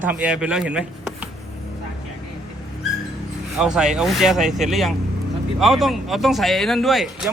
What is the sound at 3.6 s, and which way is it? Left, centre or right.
Speech, centre.